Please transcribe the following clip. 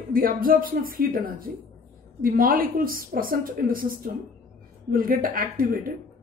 The absorption of heat energy, the molecules present in the system will get activated.